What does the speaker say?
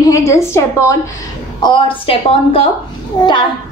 है just step on और step on का।